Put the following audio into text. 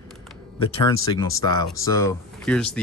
The turn signal style. So here's the